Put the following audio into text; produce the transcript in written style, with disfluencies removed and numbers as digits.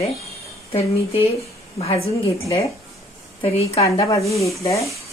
तर मी ते भाजून घेतलंय, तरी कांदा भाजून घेतलाय.